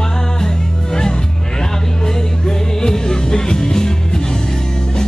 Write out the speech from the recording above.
And I'll do anything to please you.